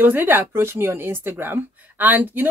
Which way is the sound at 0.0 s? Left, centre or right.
Right.